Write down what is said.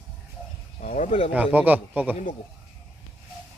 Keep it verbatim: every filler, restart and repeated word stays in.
ആ, കുഴപ്പമില്ല. ആ, പോക്കോ പോക്കോ. ഇനിയും പോക്കോ.